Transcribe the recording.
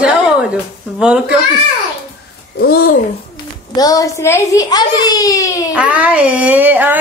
É o olho. O bolo que eu fiz. 1, 2, 3 e abre! Aê!